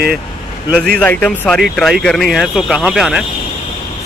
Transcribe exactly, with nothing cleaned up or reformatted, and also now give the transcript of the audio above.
लजीज आइटम सारी ट्राई करनी है तो कहाँ पे आना है?